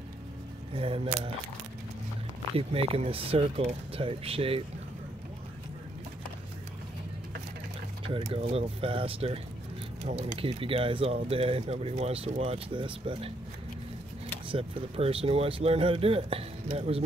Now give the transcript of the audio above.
And keep making this circle type shape. Try to go a little faster. I don't want to keep you guys all day. Nobody wants to watch this, but except for the person who wants to learn how to do it. That was